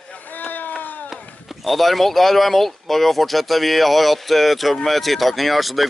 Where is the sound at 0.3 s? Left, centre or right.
Left.